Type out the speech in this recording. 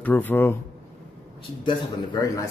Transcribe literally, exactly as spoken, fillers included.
Profile. She does have a very nice.